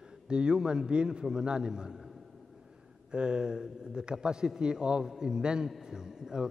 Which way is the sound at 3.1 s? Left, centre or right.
Right.